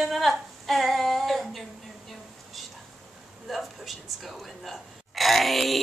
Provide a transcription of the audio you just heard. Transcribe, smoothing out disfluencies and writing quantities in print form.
No, no, no, no, Love potions go in the A.